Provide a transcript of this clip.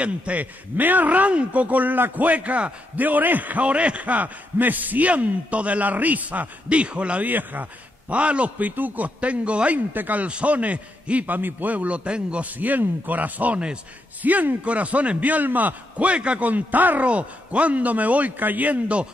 Me arranco con la cueca de oreja a oreja, me siento de la risa, dijo la vieja. Pa' los pitucos tengo 20 calzones y pa' mi pueblo tengo 100 corazones. 100 corazones mi alma, cueca con tarro, cuando me voy cayendo.